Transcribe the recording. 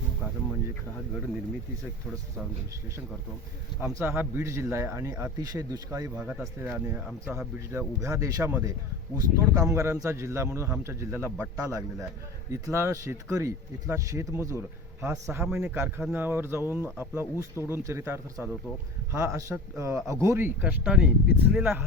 कारण म्हणजे खरं हा गड निर्मितीचं एक थोडंसं विश्लेषण करतो. आमचा हा बीड जिल्हा आहे आणि अतिशय दुष्काळी भागात असलेल्याने आमचा हा बीड जिल्हा उभ्या देशामध्ये ऊसतोड कामगारांचा जिल्हा म्हणून हा आमच्या जिल्ह्याला बट्टा लागलेला आहे. इथला शेतकरी, इथला शेतमजूर हा 6 महिने कारखान्यावर जाऊन आपला ऊस तोडून चरितार्थ चालवतो. हा अशा अघोरी कष्टाने पिचलेला हा.